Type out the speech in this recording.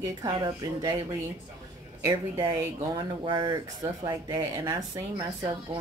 Get caught up in daily, every day, going to work, stuff like that. And I seen myself going.